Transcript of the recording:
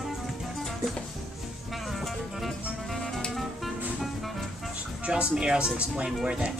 Draw some arrows to explain where that